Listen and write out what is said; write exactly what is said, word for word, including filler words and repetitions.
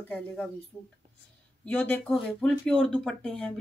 कह लेगा भी सूट। यो देखो वे फुल प्योर दुपट्टे हैं।